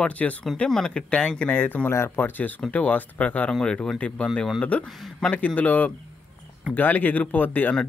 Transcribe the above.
చేసుకుంటే మనకి ట్యాంక్ నైరుతి మూల ఏర్పాటు చేసుకుంటే వాస్తు ప్రకారం కూడా ఎటువంటి ఇబ్బంది ఉండదు. మనకి ఇందులో గాలికి ఎగిరిపోద్ది అన్న.